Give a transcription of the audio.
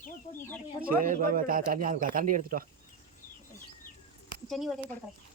சரி பாபா, தனியாக கரண்டி எடுத்துட்டு வா. சரி, ஒரு கை போடுக்கிறேன்.